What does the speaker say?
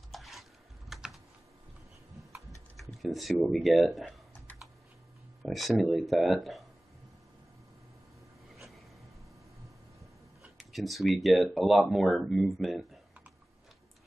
You can see what we get if I simulate that. You can see we get a lot more movement.